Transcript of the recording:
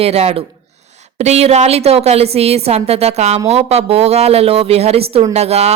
చేరాడు. ప్రియురాలితో కలిసి సంతత కామోపభోగాలలో విహరిస్తుండగా.